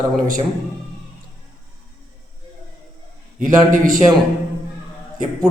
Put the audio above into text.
విషయం. ఇలాంటి విషయం ఎప్పుడు.